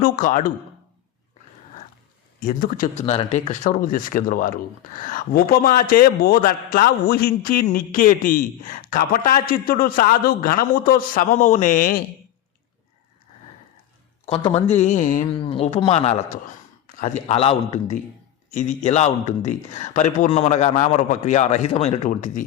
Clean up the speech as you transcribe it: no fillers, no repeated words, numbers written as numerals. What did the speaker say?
కాడు. ఎందుకు చెప్తున్నారంటే కృష్ణప్రభు దేశికేంద్ర వారు ఉపమాచే బోదట్లా ఊహించి నిక్కేటి కపటాచిత్తుడు సాధు గణముతో సమమౌనే. కొంతమంది ఉపమానాలతో అది అలా ఉంటుంది, ఇది ఎలా ఉంటుంది, పరిపూర్ణమనగా నామరూప క్రియారహితమైనటువంటిది.